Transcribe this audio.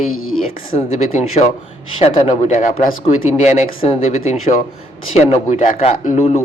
Exchange দেবে 397 টাকা plus Kuwait Indian exchange দেবে 396 টাকা। লুলু।